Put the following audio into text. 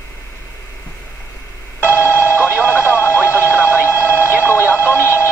ご利用の方はお急ぎください。急行弥富行き。